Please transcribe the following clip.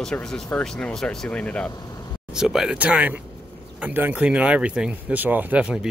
Surfaces first, and then we'll start sealing it up. So by the time I'm done cleaning everything, this will all definitely be